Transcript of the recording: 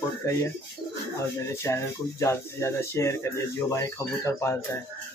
Support करिए और मेरे चैनल को ज़्यादा से ज़्यादा शेयर करिए। जो भाई कबूतर पालता है।